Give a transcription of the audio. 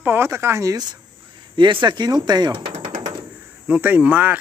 Porta carniça. E esse aqui não tem, ó. Não tem marca.